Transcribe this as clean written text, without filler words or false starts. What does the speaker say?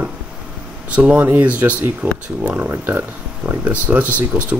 So ln e is just equal to 1, like that, like this. So that's just equals to